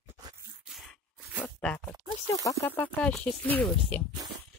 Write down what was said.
Вот так вот. Ну все, пока-пока. Счастливо всем.